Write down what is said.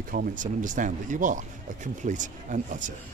Comments and understand that you are a complete and utter